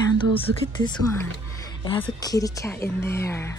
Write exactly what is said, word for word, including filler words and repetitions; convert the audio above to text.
Candles, look at this one. It has a kitty cat in there.